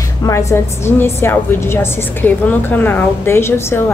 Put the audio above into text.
Mas antes de iniciar o vídeo, já se inscreva no canal, deixa o seu